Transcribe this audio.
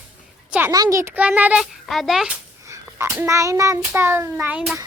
ಚೆನ್ನಾಗಿ ಇಟ್ಕೊಳರೆ ಅದೇ ನಾಯಿನ ಅಂತ ನಾಯಿನ.